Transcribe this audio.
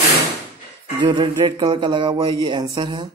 जो red red colour का लगा हुआ है ये आंसर है।